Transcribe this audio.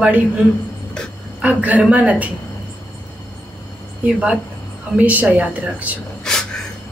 વાળી હું આ ઘરમાં નથી, એ વાત હંમેશા યાદ રાખજો.